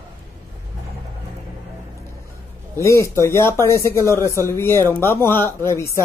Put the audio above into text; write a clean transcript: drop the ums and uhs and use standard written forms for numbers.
Listo, ya parece que lo resolvieron. Vamos a revisar.